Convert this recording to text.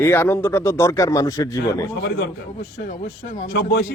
এই আনন্দটা তো দরকার মানুষের জীবনে। সবারই দরকার। অবশ্যই অবশ্যই। সব বয়সী।